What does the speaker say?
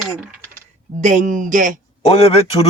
Denge. O ne be? Turu.